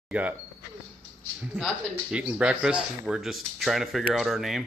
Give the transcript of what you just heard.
Got Nothing. Eating breakfast. We're just trying to figure out our name.